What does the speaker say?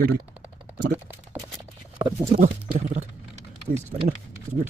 Very dirty. That's not good. Please, it's weird.